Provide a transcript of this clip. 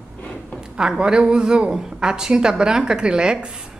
Agora eu uso a tinta branca Acrilex.